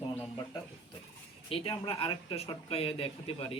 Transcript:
ক নম্বরটা উত্তর। এটা আমরা আরেকটা শর্টকাটে দেখাতে পারি।